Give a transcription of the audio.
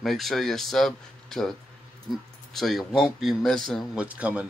Make sure you sub so you won't be missing what's coming.